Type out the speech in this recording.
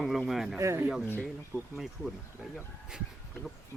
ลงมานะก็ย่องเฉยหลวงปู่ก็ไม่พูดก็ย่องแล้วก็